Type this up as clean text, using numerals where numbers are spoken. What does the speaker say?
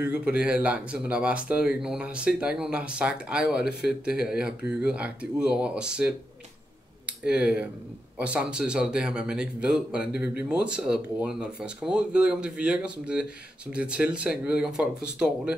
Bygget på det her i lang tid, men der er bare stadigvæk ikke nogen, der har set, der er ikke nogen, der har sagt, ej, hvor er det fedt det her, jeg har bygget, agtigt, ud over os selv. Og samtidig så er der det her med, at man ikke ved, hvordan det vil blive modtaget af brugerne, når det først kommer ud. Vi ved ikke, om det virker, som det er tiltænkt. Vi ved ikke, om folk forstår det.